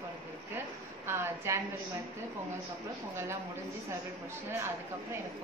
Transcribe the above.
பிறந்திருக்கு. January month பொங்கலுக்கு அப்புறம் பொங்கல்லாம் முடிஞ்சு செலிப்ரேட் முடிச்சு அதுக்கப்புறம் எனக்கு.